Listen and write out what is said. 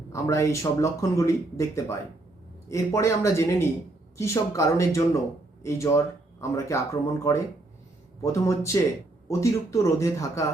আমরা এই সব লক্ষণগুলি দেখতে পাই। এরপরে আমরা জেনে নিই কী সব কারণের জন্য এই জ্বর আমরাকে আক্রমণ করে। প্রথম হচ্ছে অতিরিক্ত রোদে থাকা।